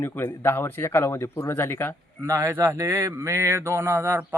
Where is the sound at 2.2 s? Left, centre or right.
Right.